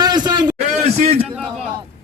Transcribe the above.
JAC.